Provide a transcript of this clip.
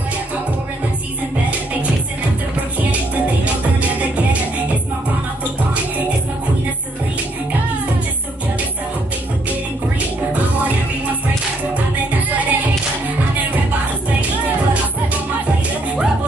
I wore it last season better. They chasing after Brooke Candy, but they know they'll never get her. It's my Ron off the Ron, it's my Queen of Celine. Got these bitches so jealous, I hope they look good in green. I'm on everyone's radar, I bet that's why they hate her. I'm in red bottoms, baby, but I slip on my later. Couple.